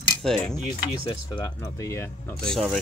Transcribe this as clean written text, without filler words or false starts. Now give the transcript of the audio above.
thing. Yeah, use this for that, not the. Sorry.